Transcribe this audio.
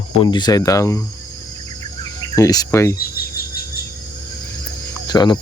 Fungicide ang i-spray. So ano